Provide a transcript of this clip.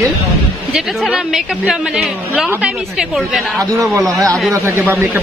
যেটা ছাড়া মেকআপটা মানে long time stay করবে না, আধুরা বলা হয়, আধুরা থাকে বা মেকআপ।